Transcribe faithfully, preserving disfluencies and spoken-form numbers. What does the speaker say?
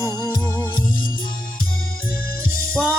ฟ้า